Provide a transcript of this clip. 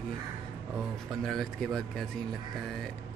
और 15 अगस्त के बाद क्या सीन लगता है।